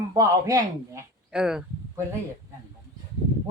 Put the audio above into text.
บ่เอาแพงแหม เออ เพิ่นเลยอยากนั่นผม